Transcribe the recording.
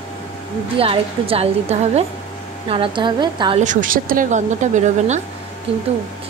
দিয়ে আরেকটু জাল দিতে হবে, নাড়াতে হবে, তাহলে সর্ষের তেলের গন্ধটা বেরোবে না, কিন্তু।